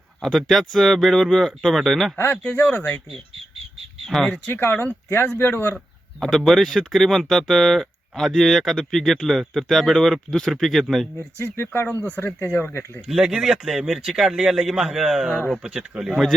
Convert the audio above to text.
आता त्याच बेडवर टोमॅटो आहे ना? हा, त्याच्यावरच आहे ते. मिरची काढून त्याच बेडवर. आता बरेच शेतकरी म्हणतात आधी एखादं पीक घेतलं तर त्या बेडवर दुसरं पीक येत नाही. मिरचीच पीक काढून दुसरे त्याच्यावर घेतले. लगेच घेतले, मिरची काढली का लगे महाग रोप चिटकवली. म्हणजे.